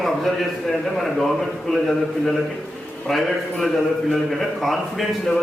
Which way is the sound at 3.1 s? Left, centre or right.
Centre.